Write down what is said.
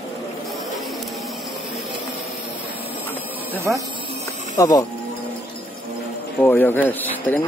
Apa? Oh ya guys, tekan.